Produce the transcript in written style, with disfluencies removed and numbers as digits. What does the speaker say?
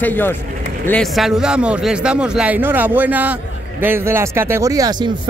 Ellos les saludamos, les damos la enhorabuena desde las categorías inferiores.